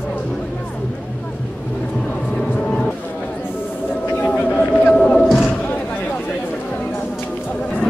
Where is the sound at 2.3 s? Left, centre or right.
Centre.